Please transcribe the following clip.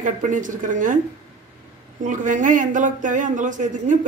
Cut பண்ணி வச்சுருக்கிறேங்க. உங்களுக்கு வெங்காயம் எந்த அளவுக்கு தேவையோ அந்தளவுக்கு சேர்த்துக்குங்க.